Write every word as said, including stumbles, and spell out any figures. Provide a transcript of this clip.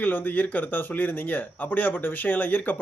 வந்து ஈர்க்கறதா சொல்லியிருந்தீங்க, அப்படியாப்பட்ட விஷயம்லாம் ஈர்க்கப்ப.